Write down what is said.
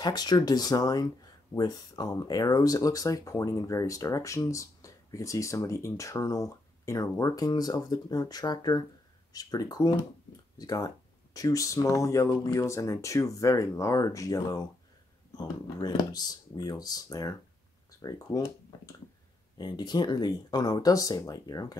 Textured design with arrows, it looks like, pointing in various directions. We can see some of the internal inner workings of the tractor, which is pretty cool. He's got two small yellow wheels and then two very large yellow rims, wheels there. It's very cool. And you can't really, oh no, it does say Lightyear, okay.